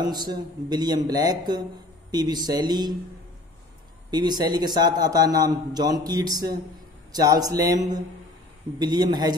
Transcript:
William Blake, P.B. Shelley. P.B. Shelley के साथ आता है नाम John Keats, Charles Lamb, William.